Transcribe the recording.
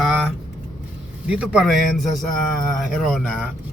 Dito pa rin sa Gerona.